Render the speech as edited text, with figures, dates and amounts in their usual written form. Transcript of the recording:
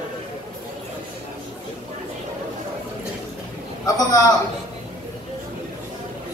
Ang mga